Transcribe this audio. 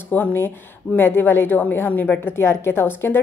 इसको हमने मैदे वाले जो हमने बैटर तैयार किया था उसके अंदर।